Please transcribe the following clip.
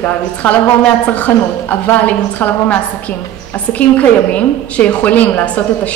והיא צריכה לבוא מהצרכנות, אבל היא גם צריכה לבוא מהעסקים. עסקים קיימים שיכולים לעשות את.